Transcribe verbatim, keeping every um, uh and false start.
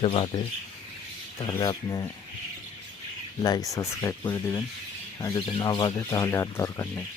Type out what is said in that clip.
বাঁধে তাহলে আপনি লাইক সাবস্ক্রাইব করে দিবেন, আর যদি না বাঁধে তাহলে আর দরকার নেই।